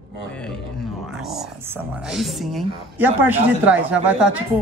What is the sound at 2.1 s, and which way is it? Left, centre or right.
A man's voice, centre.